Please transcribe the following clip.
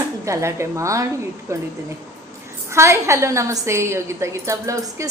ಗಲಾಟೆ ಮಾಡಿ ಇಟ್ಕೊಂಡಿದ್ದೀನಿ. ಹಾಯ್, ಹಲೋ, ನಮಸ್ತೆ. ಯೋಗಿತಾ ಗೀತಾ ಬ್ಲಾಗ್ಸ್ಗೆ.